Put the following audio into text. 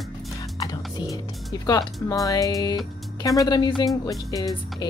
I don't see it. You've got my camera that I'm using, which is a